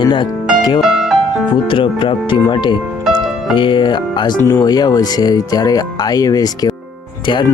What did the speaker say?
એના કેવા પુત્ર પ્રાપ્તિ માટે એ આજનું અયાવત છે, ત્યારે આયવેશ કે ત્યાર.